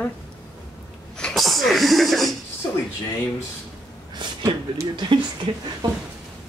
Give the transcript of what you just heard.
Silly, silly James. Your videotapes.